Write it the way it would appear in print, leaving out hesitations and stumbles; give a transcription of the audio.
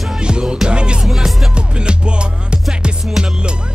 We all die. Niggas, when I step up in the bar, faggots wanna look.